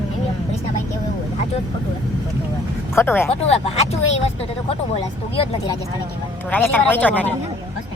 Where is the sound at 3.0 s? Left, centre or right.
Centre.